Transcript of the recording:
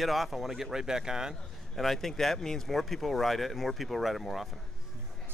Get off, I want to get right back on. And I think that means more people ride it and more people ride it more often.